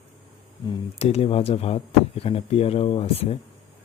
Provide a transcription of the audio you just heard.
তেলে ভাজা ভাত, এখানে পেয়ারাও আছে।